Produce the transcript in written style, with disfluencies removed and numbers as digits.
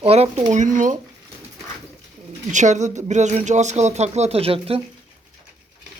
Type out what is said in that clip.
Arap da oyunlu. İçeride biraz önce az kala takla atacaktı.